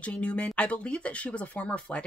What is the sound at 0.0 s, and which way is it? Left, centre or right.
Speech, left.